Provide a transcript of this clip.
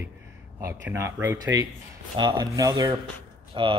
Cannot rotate. Another